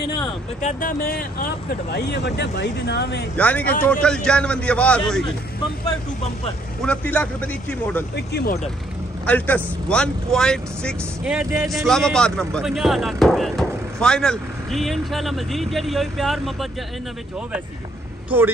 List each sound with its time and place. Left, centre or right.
0.2 s speech: left
3.3 s a man's voice: centre
6.8 s a man's voice: centre
8.3 s speech: left
9.2 s a man's voice: centre
18.3 s speech: centre